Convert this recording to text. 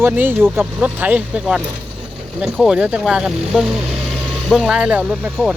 วันนี้อยู่กับรถไถไปก่อน แมคโครเดี๋ยวจังว่ากันเบิ้ง เบิ้งไลายแล้วรถแมคโคร